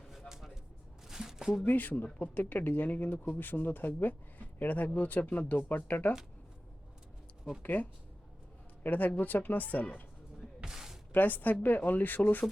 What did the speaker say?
খুবই সুন্দর, প্রত্যেকটা ডিজাইনই কিন্তু খুবই সুন্দর থাকবে। এটা থাকবে হচ্ছে আপনার দোপাট্টাটা। ওকে, এটা থাকবে হচ্ছে আপনার স্যালোয়ার। প্রাইস থাকবে অনলি 1600।